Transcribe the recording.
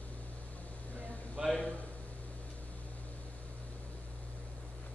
Yeah. In favor?